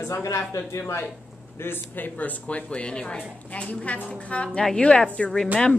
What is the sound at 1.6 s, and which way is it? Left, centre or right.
A woman's voice, left.